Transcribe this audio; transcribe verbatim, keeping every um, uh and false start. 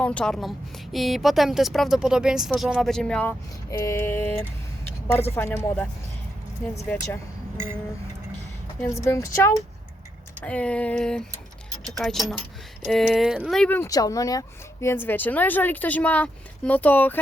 Czarną. I potem to jest prawdopodobieństwo, że ona będzie miała yy, bardzo fajne młode. Więc wiecie. Yy, więc bym chciał. Yy, czekajcie no. Yy, no i bym chciał, no nie? Więc wiecie, no jeżeli ktoś ma, no to.